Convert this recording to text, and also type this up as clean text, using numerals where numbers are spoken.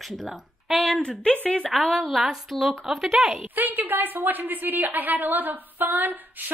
Below. And this is our last look of the day. Thank you guys for watching this video. I had a lot of fun.